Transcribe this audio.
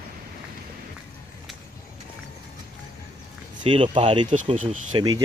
Sí, los pajaritos con sus semillas.